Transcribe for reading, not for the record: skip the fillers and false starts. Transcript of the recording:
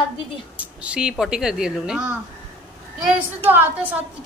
भी दिया। She potty कर दी लोग ने। हाँ, ये इसने तो आते साथ।